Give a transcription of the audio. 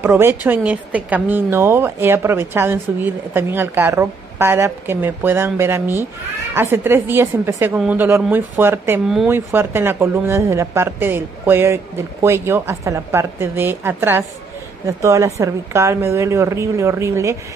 Aprovecho en este camino, he aprovechado en subir también al carro para que me puedan ver a mí. Hace 3 días empecé con un dolor muy fuerte, muy fuerte en la columna, desde la parte del cuello hasta la parte de atrás, de toda la cervical, me duele horrible, horrible.